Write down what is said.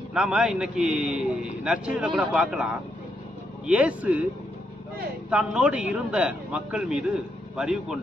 நாம இன்னைக்கு நற்செய்தியில கூட பார்க்கலாம், இயேசு தன்னோடு இருந்த மக்கள் மீது பரிவு.